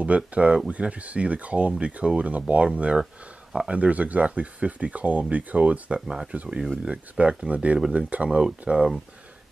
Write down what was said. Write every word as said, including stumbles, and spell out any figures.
Bit, uh, we can actually see the column decode in the bottom there, uh, and there's exactly fifty column decodes. That matches what you would expect, and the data would then come out um,